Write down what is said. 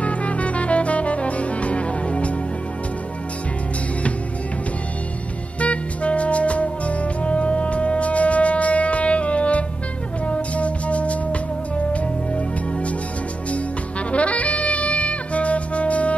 (no speech)